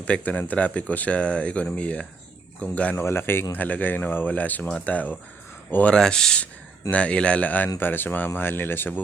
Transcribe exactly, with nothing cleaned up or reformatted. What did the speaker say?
Epekto ng trapiko sa ekonomiya, kung gaano kalaking halaga yung nawawala sa mga tao, oras na ilalaan para sa mga mahal nila sa buhay.